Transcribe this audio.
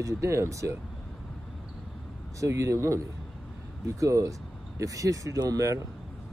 Your damn self. So you didn't want it. Because if history don't matter,